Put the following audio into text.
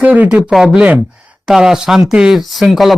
Security problem, তারা শান্তি শৃঙ্খলা।